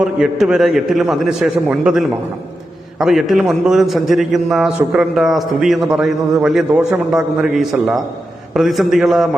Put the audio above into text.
8 വരെ 8ലും അതിനുശേഷം 9ലുമാണ്. അപ്പോൾ 8ലും 9ലും സഞ്ചരിക്കുന്ന ശുക്രന്റെ സ്ഥിതി എന്ന് പറയുന്നത് വലിയ ദോഷമുണ്ടാക്കുന്നൊരു കേസല്ല. പ്രതിസന്ധികൾ